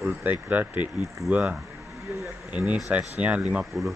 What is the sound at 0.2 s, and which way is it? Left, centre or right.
Speech, centre.